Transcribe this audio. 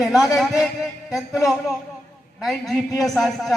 ఎలాగైతే 10th లో 9 GPA సాధించారు.